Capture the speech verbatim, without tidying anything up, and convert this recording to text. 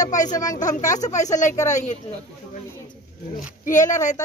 पैसे मांगते, हम कहाँ से पैसे लेकर आएंगे इतने? पिएला रहता।